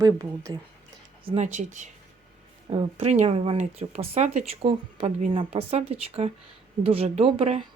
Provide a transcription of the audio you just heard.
Буде. Значить, прийняли вони цю посадочку, подвійна посадочка, дуже добре.